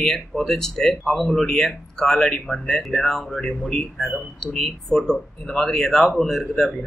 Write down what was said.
புதைச்சிட்டு அவங்களுடைய காலடி மண் இல்லைன்னா அவங்களுடைய முடி, நகம், துணி, போட்டோ இந்த மாதிரி ஏதாவது ஒன்று இருக்குது அப்படின்னா.